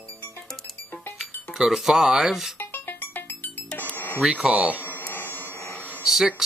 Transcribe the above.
Go to 5, recall. 6.